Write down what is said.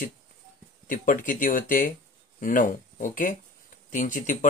तिप्पट किती होते? 9. ओके, 3ची तिप्पट.